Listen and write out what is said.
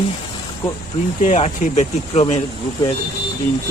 প্রিন্টে আছে ব্যতিক্রমের গ্রুপের প্রিন্টে।